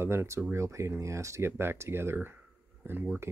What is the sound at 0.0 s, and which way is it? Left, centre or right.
Speech, right.